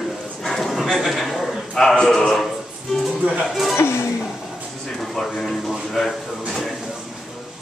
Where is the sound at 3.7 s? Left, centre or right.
Left.